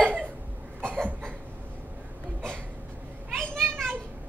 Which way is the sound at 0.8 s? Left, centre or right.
Right.